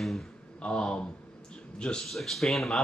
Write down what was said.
Just expand them out.